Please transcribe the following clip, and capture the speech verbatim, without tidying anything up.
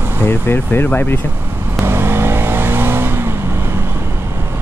फिर फिर फिर वाइब्रेशन।